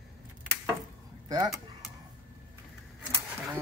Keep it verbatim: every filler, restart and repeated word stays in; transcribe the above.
Like that.